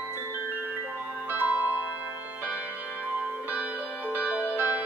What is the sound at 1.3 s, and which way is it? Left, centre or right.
Music, right.